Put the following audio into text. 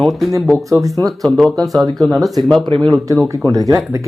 North Indian box ഓഫീസിൽ നിന്ന് സ്വന്തമാക്കാൻ സാധിക്കുമെന്നാണ് സിനിമാ പ്രേമികൾ ഉറ്റുനോക്കിക്കൊണ്ടിരിക്കുന്നത്.